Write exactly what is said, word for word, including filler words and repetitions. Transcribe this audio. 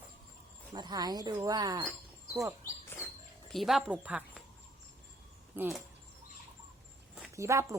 มาถ่ายให้ดูว่าพวก ผีบ้าปลูกผัก นี่ ผีบ้าปลูก